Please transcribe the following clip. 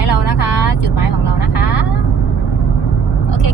เรานะคะ จุดหมายของเรานะคะ โอเค。